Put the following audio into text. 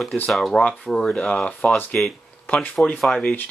With this Rockford Fosgate Punch 45 HD.